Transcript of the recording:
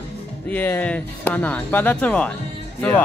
Yeah, I know. But that's alright. It's alright.